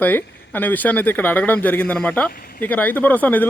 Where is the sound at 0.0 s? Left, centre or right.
Left.